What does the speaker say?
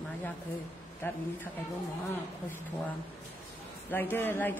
मा जाखो दा बिनि थाखायबो महा खस्थ' आं। लायदो लायदो।